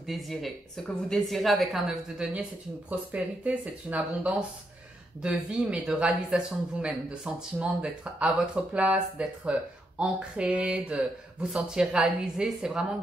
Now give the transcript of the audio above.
Désirez. Ce que vous désirez avec un 9 de denier, c'est une prospérité, c'est une abondance de vie, mais de réalisation de vous-même, de sentiment d'être à votre place, d'être ancré, de vous sentir réalisé. C'est vraiment